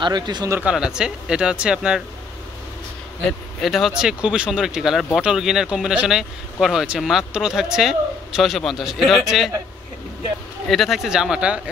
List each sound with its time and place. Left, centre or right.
0.0 s speech: right
0.6 s speech: centre
3.3 s speech: centre
10.7 s speech: centre